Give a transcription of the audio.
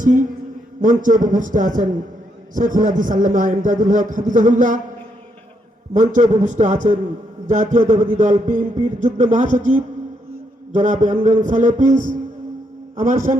মঞ্চে উপবিষ্ট আছেন শেখুল হাদিস আল্লামা এমদাদুল হক হাফিজাহুল্লাহ। মঞ্চে উপবিষ্ট আছেন জাতীয়তাবাদী দল বিএনপির যুগ্ম মহাসচিব জনাব ইমরান সালেহ প্রিন্স। আমার সামনে।